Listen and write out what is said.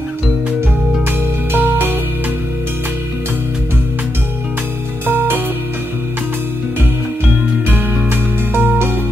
(no speech)